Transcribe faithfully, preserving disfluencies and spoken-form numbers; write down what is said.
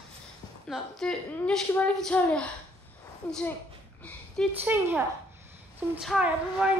Nå, det, jeg skal bare lige fortælle jer en ting. De ting her, dem tager jeg på vej.